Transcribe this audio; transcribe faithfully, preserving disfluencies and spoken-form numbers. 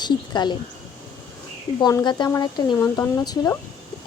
শীতকালে বনগাঁতে আমার একটা নেমন্তন্ন ছিল।